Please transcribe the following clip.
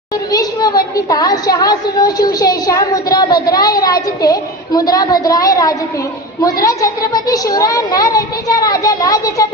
विश्ववंदिता शहा सुनो शिवशेषा मुद्रा भद्राय राजते, मुद्रा भद्राय राजते. मुद्रा छत्रपती शिवरायांना, रयतेच्या राजाला, ज्याच्या.